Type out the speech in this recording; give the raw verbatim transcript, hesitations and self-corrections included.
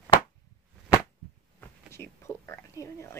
You pull it around here and you're like.